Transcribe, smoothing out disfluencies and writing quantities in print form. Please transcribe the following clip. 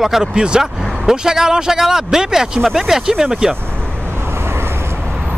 Colocaram o piso já. Vamos chegar lá bem pertinho, mas bem pertinho mesmo aqui, ó.